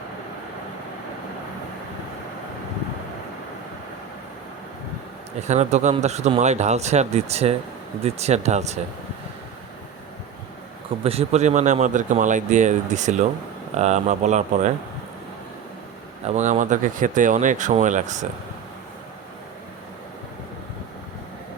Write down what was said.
এখানে দোকানদার শুধু মালাই ঢালছে আর দিচ্ছে, দিচ্ছে আর ঢালছে। খুব বেশি পরিমাণে আমাদেরকে মালাই দিয়ে দিছিল আমরা বলার পরে, এবং আমাদেরকে খেতে অনেক সময় লাগছে।